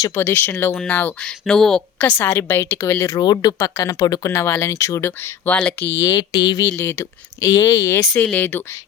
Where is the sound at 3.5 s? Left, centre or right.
Left.